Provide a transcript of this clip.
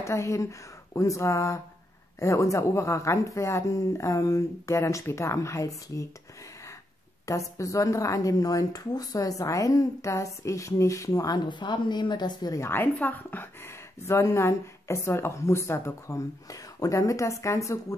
Weiterhin unser oberer Rand werden, der dann später am Hals liegt. Das Besondere an dem neuen Tuch soll sein, dass ich nicht nur andere Farben nehme, das wäre ja einfach, sondern es soll auch Muster bekommen. Und damit das Ganze gut